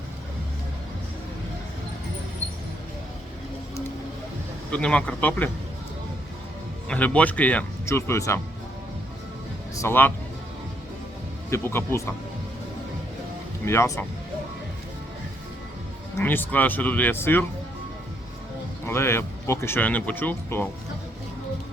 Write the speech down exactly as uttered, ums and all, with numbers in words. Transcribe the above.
Тут нема картоплі. Грибочки є, чувствуються. Салат. Типу капуста. М'ясо. Мені сказали, що тут є сир. Але я поки що я не почув, то.